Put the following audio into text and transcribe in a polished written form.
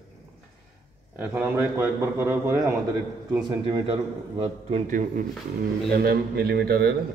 এখন আমরা কয়েকবার করার পরে আমাদের 2 সেন্টিমিটার বা 20 mm মিলিমিটারের।